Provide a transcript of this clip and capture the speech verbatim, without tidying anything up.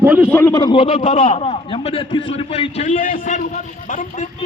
Police వాళ్ళు మనకు వదులుతారా? ఎమ్మడే తీసుకుని పోయి జైల్లో వేస్తారు. మనం.